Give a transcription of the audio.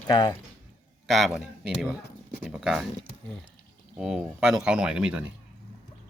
กา กาบ่นี่นี่บ่นี่บ่กา อืม โอ้ปลานกเขาหน่อยก็มีตัวนี้